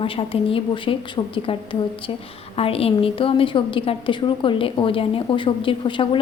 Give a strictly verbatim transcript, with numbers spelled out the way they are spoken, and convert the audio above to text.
সাথে নিয়ে বসে সবজি কাটতে হচ্ছে। আর এমনিতেও আমি সবজি কাটতে শুরু করলে ও জানে ও সবজির খোসাগুলো।